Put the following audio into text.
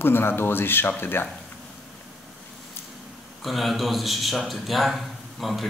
Până la 27 de ani. Până la 27 de ani m-am